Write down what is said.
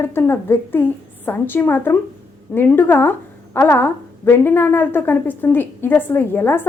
వ్యక్తి సంచి మాత్రం నిండుగా అలా వెండి నాణాలతో కనిపిస్తుంది. ఇది అసలు ఎలా